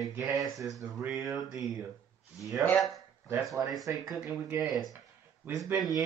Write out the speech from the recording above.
Gas is the real deal. Yep. Yep. That's why they say cooking with gas. It's been.